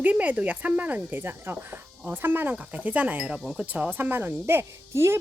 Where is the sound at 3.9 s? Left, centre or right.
Right.